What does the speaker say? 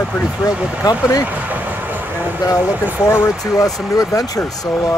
Pretty thrilled with the company and looking forward to some new adventures. So